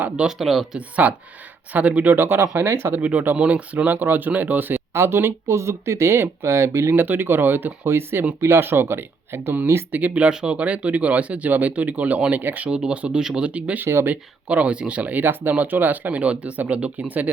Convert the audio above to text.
10তলা হচ্ছে ছাদ। ছাদের ভিডিওটা করা হয় নাই, ছাদের ভিডিওটা মনে ছিল না করার জন্য। এটা হচ্ছে আধুনিক প্রযুক্তিতে বিল্ডিংটা তৈরি করা হয়েছে এবং পিলার সহকারে, একদম নিচ থেকে পিলার সহকারে তৈরি করা হয়েছে। যেভাবে তৈরি করলে অনেক 100 বছর 200 বছর টিকবে সেভাবে করা হয়েছে ইনশাল্লাহ। এই রাস্তাতে আমরা চলে আসলাম, এটা হচ্ছে আমরা দক্ষিণ সাইডে।